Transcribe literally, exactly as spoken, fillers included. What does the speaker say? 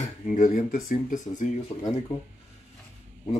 Ingredientes simples, sencillos, orgánicos. Una